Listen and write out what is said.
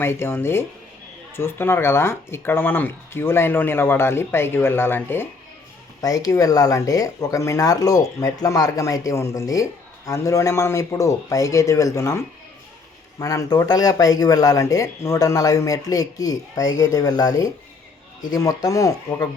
అయితే ఉంది. చూస్తున్నారు కదా, ఇక్కడ మనం క్యూ లైన్లో నిలబడాలి పైకి వెళ్ళాలంటే. పైకి వెళ్ళాలంటే ఒక మినార్లో మెట్ల మార్గం అయితే ఉంటుంది. అందులోనే మనం ఇప్పుడు పైకి అయితే వెళ్తున్నాం. మనం టోటల్గా పైకి వెళ్ళాలంటే 140 మెట్లు ఎక్కి పైకి అయితే వెళ్ళాలి. ఇది మొత్తము ఒక.